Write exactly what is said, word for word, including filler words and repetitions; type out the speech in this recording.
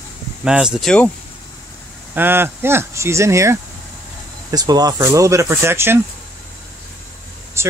Mazda two. Uh, yeah, she's in here. This will offer a little bit of protection.